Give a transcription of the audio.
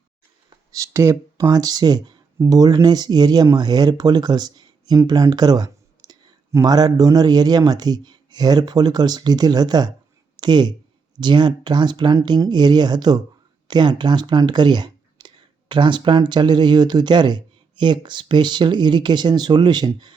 Step 5 છે boldness એરિયામાં hair follicles implant કરવા. મારા ડોનર એરિયામાંથી હેર ફોલિકલ્સ લીધેલ હતા, તે જ્યાં ટ્રાન્સપ્લાન્ટિંગ એરિયા હતો ત્યાં ટ્રાન્સપ્લાન્ટ કર્યા. ટ્રાન્સપ્લાન્ટ ચાલી રહ્યું હતું ત્યારે એક special irrigation solution.